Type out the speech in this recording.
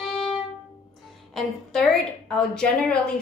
And third, I'll generally